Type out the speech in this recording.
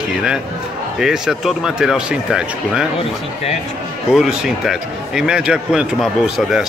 Aqui, né? Esse é todo material sintético, né? Couro sintético. Couro sintético. Em média, quanto uma bolsa dessa?